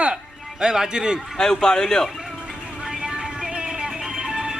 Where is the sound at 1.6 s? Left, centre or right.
Centre.